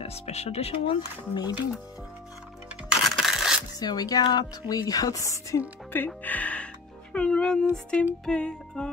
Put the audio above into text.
A special edition one, maybe. So we got Stimpy from Ren and Stimpy.